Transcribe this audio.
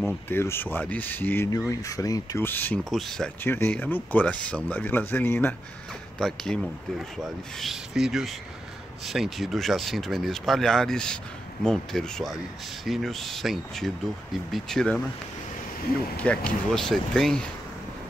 Monteiro Soares Filho, em frente ao 576, no coração da Vila Zelina. Tá aqui Monteiro Soares Filhos, sentido Jacinto Menezes Palhares, Monteiro Soares Filhos, sentido Ibitirama. E o que é que você tem?